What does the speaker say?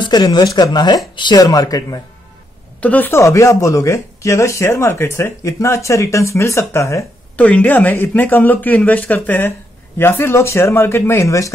कर इन्वेस्ट करना है शेयर मार्केट में। तो दोस्तों अभी आप बोलोगे कि अगर शेयर मार्केट से इतना अच्छा रिटर्न्स मिल सकता है तो इंडिया में इतने कम लोग क्यों इन्वेस्ट करते हैं, या फिर लोग शेयर मार्केट में इन्वेस्ट।